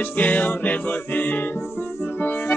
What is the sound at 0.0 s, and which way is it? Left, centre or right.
Music, left.